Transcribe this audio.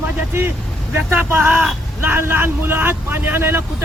समाजाची व्यथा पहा. लहान लहान मुलं आज पाणी आणायला कुठं.